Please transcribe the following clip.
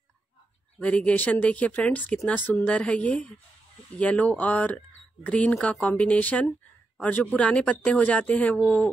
वेरिगेशन देखिए फ्रेंड्स, कितना सुंदर है ये येलो और ग्रीन का कॉम्बिनेशन। और जो पुराने पत्ते हो जाते हैं वो